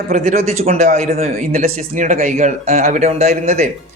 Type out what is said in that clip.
പ്രതിരോധിച്ചുകൊണ്ടായിരുന്നു ഇന്നലെ ഷെസ്നിയുടെ കൈകൾ അവിടെ ഉണ്ടായിരുന്നത്.